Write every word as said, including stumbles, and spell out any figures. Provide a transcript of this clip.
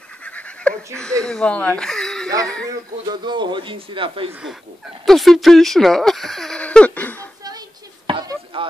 Počítej s tím, za chvilku do dvou hodin si na Facebooku. To si píš, no. A, a.